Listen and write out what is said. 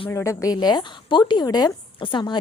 நம்மளோட வேலை. போட்டியோட.